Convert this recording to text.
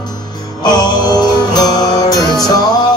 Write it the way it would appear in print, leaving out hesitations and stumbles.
Over, it's all.